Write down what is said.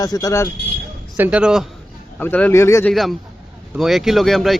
আছে তারার সেন্টারও আমি তারা লিয়ে লিয়ে যাইলাম এবং একই লগে আমরা।